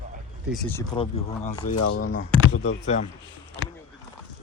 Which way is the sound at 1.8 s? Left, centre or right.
Left.